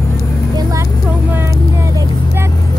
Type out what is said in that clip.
Electromagnetic spectrum.